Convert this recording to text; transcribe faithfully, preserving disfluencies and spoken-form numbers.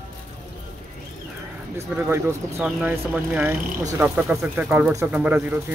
जिस मेरे भाई दोस्त को पसंद आए, समझ में आए, मुझसे रब्ता कर सकता है। Call WhatsApp number है ज़ीरो थ्री।